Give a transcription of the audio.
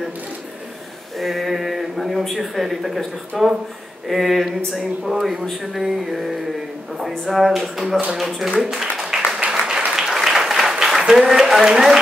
אני ממשיך להתעקש לכתוב. נמצאים פה אמא שלי, אבי ז"ל, אחים ואחיות שלי. והאמת,